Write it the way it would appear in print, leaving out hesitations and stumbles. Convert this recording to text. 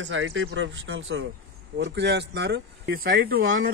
IT professionals work చేస్తున్నారు. ఈ site owner.